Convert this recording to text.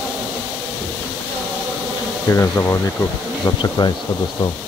Jeden z zawodników za przekleństwo dostał.